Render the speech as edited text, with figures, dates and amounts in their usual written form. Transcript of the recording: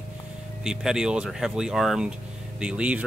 The petioles are heavily armed. The leaves